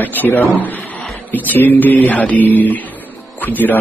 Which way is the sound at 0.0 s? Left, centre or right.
Left.